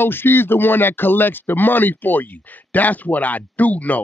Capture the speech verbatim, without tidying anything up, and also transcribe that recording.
She's the one that collects the money for you. That's what I do know.